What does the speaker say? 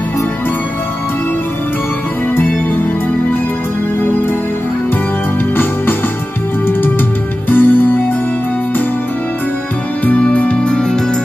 (no speech)